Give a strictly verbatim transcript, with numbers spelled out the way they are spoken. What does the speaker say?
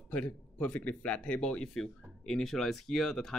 perfectly flat table. If you initialize here, the time.